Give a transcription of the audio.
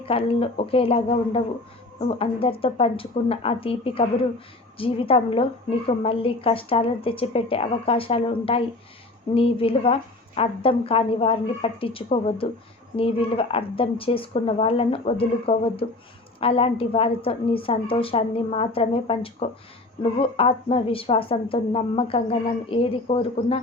కలలు ఒకేలాగా ఉండవు. నువ్వు అందరితో పంచుకున్న ఆ తీపి కబురు జీవితంలో నీకు మళ్ళీ కష్టాలను తెచ్చిపెట్టే అవకాశాలు ఉంటాయి. నీ విలువ అర్థం కాని వారిని పట్టించుకోవద్దు. నీ విలువ అర్థం చేసుకున్న వాళ్ళను వదులుకోవద్దు. అలాంటి వారితో నీ సంతోషాన్ని మాత్రమే పంచుకో. నువ్వు ఆత్మవిశ్వాసంతో నమ్మకంగా నన్ను ఏది కోరుకున్నా.